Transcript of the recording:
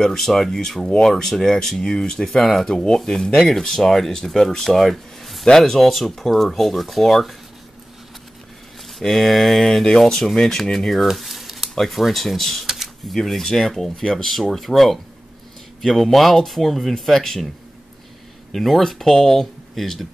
Better side used for water, so they actually used, they found out the negative side is the better side. That is also per Hulda Clark. And they also mention in here, like for instance, you give an example, if you have a sore throat, if you have a mild form of infection, the North Pole is the